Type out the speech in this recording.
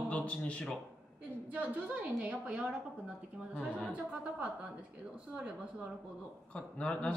どっちにしろ。で、じゃあ徐々にね、やっぱ柔らかくなってきました。最初のうちは硬かったんですけど、座れば座るほど。な